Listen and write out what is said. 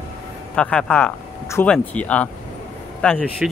他害怕出问题啊。但是实际。